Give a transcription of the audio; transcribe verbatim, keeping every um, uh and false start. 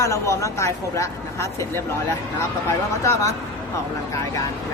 เราวอร์มร่างกายครบแล้วนะครับ เสร็จเรียบร้อยแล้วนะครับ ต่อไปเราก็จะมาออกกำลังกายกัน